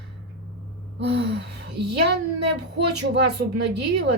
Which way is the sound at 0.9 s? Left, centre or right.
Right.